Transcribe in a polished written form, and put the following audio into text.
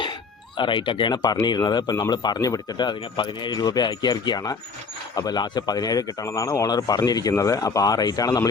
റേറ്റൊക്കെയാണ് പറഞ്ഞിരുന്നത്. ഇപ്പം നമ്മൾ പറഞ്ഞു പിടിച്ചിട്ട് അതിനെ 17 രൂപയാക്കി ഇറക്കിയാണ്. അപ്പോൾ ലാസ്റ്റ് 17 കിട്ടണമെന്നാണ് ഓണർ പറഞ്ഞിരിക്കുന്നത്. അപ്പോൾ ആ റേറ്റാണ് നമ്മൾ.